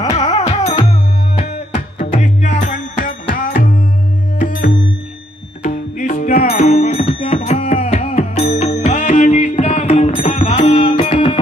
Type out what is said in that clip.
निष्ठावंत भाव, निष्ठावंत भाव, निष्ठावंत भाव.